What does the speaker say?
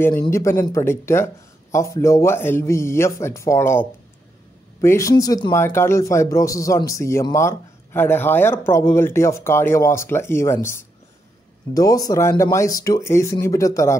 An independent predictor of lower LVEF at follow-up. Patients with myocardial fibrosis on CMR had a higher probability of cardiovascular events. Those randomized to ACE inhibitor therapy